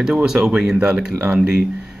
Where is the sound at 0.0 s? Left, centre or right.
Centre.